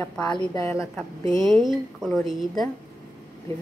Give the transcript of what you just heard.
Pálida, ela tá bem colorida.